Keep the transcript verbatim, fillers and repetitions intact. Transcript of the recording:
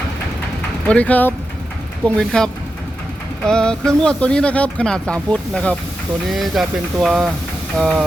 สวัสดีครับ กวงวินครับ เอ่อเครื่องนวดตัวนี้นะครับขนาด สาม ฟุตนะครับ ตัวนี้จะเป็นตัวเอ่อ